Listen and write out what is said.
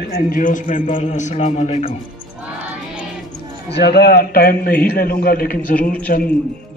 NGOs member, अस्सलाम वालेकुम। ज़्यादा टाइम नहीं ले लूँगा, लेकिन ज़रूर चंद।